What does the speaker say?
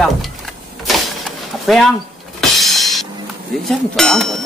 Apo ang? Yo, jan tu ang.